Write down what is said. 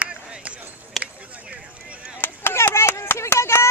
Here we go, Ravens. Here we go, guys.